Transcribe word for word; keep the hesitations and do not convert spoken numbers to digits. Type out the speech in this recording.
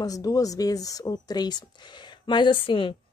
Umas duas vezes ou três. Mas assim,